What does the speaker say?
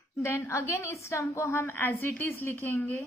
Then again इस term को हम as it is लिखेंगे।